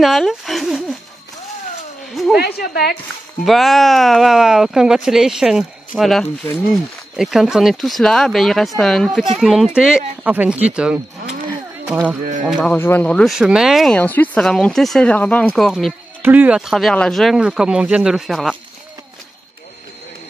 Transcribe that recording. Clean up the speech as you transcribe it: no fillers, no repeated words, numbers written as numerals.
Where's your bag? Wow, congratulations. Voilà. Et quand on est tous là, ben, il reste une petite montée. Enfin, une petite. Voilà, on va rejoindre le chemin et ensuite ça va monter sévèrement encore, mais plus à travers la jungle comme on vient de le faire là.